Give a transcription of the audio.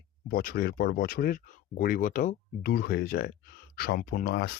বছরের পর বছরের গরিবতাও দূর হয়ে যায়। সম্পূর্ণ।